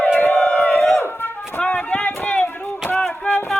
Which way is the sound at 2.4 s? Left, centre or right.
Left.